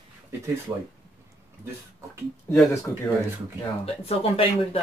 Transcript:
It tastes like this cookie. Yeah, just cookie, right? Yeah, just cookie. Yeah. So comparing with the